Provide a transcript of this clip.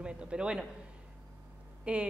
Pero bueno.